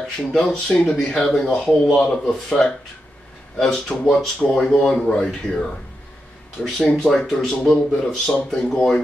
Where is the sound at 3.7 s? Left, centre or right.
Centre.